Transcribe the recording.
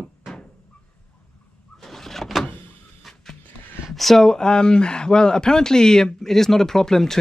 So, well, apparently it is not a problem to